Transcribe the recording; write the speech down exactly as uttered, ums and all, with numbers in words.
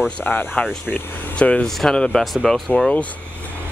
At higher speed. So it's kind of the best of both worlds.